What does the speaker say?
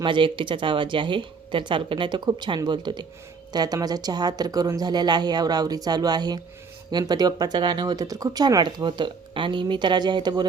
माझ्या एकटीचाच आवाज जे आहे तर चालू कर, नाही तर खूप छान बोलतो ते. तर आता माझा चहा तर करून झालेला आहे, आवरावरी चालू आहे. गणपती बाप्पाचं गाणं होतं तर खूप छान वाटत होतं आणि मी त्याला जे आहे ते बोलत.